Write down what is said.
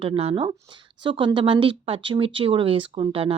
So కొంతమంది పచ్చిమిర్చి కూడా వేసుకుంటున్నారు.